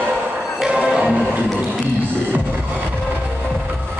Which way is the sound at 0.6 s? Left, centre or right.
Centre.